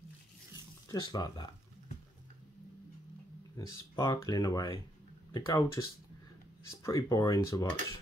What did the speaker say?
Just like that. It's sparkling away. The gold just, it's pretty boring to watch.